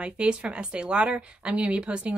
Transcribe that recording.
My face from Estée Lauder. I'm going to be posting